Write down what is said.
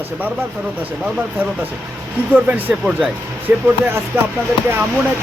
আসে, বারবার ফেরত আসে, বারবার ফেরত আসে। কি করবেন সে পর্যায়ে? সে পর্যায়ে আজকে আপনাদেরকে এমন এক